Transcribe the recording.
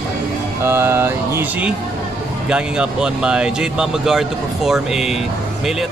Yiji ganging up on my Jade Mamba Guard to perform a melee.